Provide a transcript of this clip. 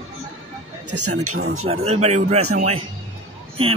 To Santa Claus letters. Everybody was dressing white. And